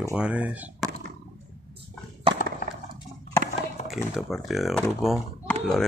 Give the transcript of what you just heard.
Iguales. Quinto partido de grupo. Lorena.